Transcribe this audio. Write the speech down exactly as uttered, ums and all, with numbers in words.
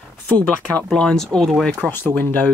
Full blackout blinds all the way across the windows.